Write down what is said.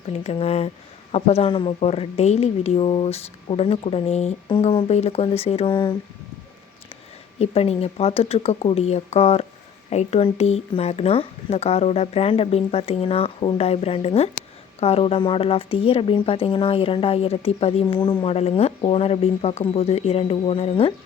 பண்ணிக்கோங்க. அப்போ தான் நம்ம போடுற டெய்லி வீடியோஸ் உடனுக்குடனே உங்கள் மொபைலுக்கு வந்து சேரும். இப்போ நீங்கள் பார்த்துட்ருக்கக்கூடிய கார் i20 மேக்னா. இந்த காரோட பிராண்ட் அப்படின்னு பார்த்தீங்கன்னா ஹூண்டாய் பிராண்டுங்க. காரோட model of the year அப்படின்னு பார்த்தீங்கன்னா 2013 மாடலுங்க. ஓனர் அப்படின்னு பார்க்கும்போது இரண்டு ஓனருங்க.